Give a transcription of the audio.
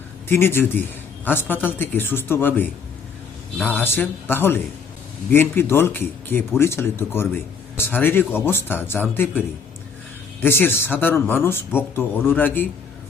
তিনি যদি হাসপাতাল থেকে সুস্থভাবে না আসেন, তাহলে বিএনপি দলকে কে পরিচালিত করবে? শারীরিক অবস্থা জানতে পেরে দেশের সাধারণ মানুষ, ভক্ত, অনুরাগী।